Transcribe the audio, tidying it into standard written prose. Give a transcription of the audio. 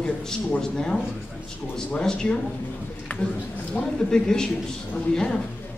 Get scores now, scores last year. But one of the big issues that we have